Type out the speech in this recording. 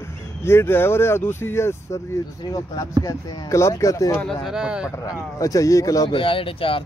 ये ड्राइवर है और दूसरी है सर ये दूसरी को क्लब्स कहते हैं। क्लब कहते हैं। पटर है। अच्छा, ये क्लब है। चार।